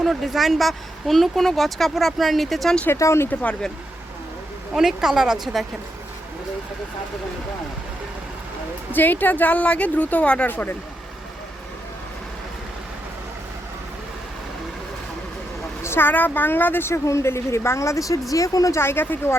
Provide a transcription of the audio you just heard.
কোনো ডিজাইন বা অন্য কোনো গজ কাপড় আপনারা নিতে চান সেটাও নিতে পারবেন। অনেক কালার আছে দেখেন, যেইটা যার লাগে দ্রুত অর্ডার করেন। সারা বাংলাদেশে হোম ডেলিভারি, বাংলাদেশের যে কোনো জায়গা থেকে।